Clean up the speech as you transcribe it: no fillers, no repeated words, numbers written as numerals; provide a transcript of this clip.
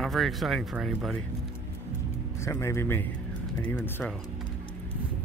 Not very exciting for anybody, except maybe me, and even so.